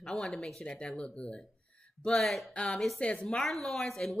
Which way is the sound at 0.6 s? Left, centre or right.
Left.